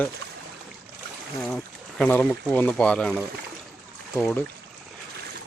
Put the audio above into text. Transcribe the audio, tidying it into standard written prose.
കിണറുമുക്ക് പോകുന്ന പാലാണത്. തോട്.